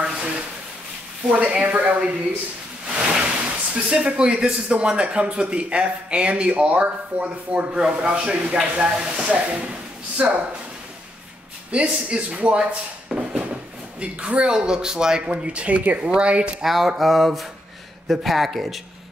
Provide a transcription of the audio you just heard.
Harnesses for the amber LEDs. Specifically, this is the one that comes with the F and the R for the Ford grill, but I'll show you guys that in a second. So, this is what the grill looks like when you take it right out of the package.